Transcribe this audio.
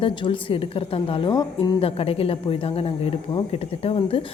Jewels எடுக்கிறதா இருந்தாலும் இந்த கடைகளில் போய் தாங்க நாங்கள் எடுப்போம். கிட்டத்தட்ட வந்து